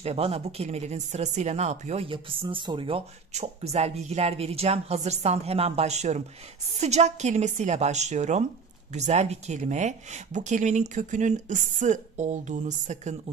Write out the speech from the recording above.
Ve bana bu kelimelerin sırasıyla ne yapıyor? Yapısını soruyor. Çok güzel bilgiler vereceğim. Hazırsan hemen başlıyorum. Sıcak kelimesiyle başlıyorum. Güzel bir kelime. Bu kelimenin kökünün ısı olduğunu sakın